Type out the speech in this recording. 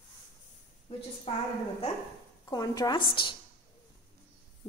which is paired with a contrast.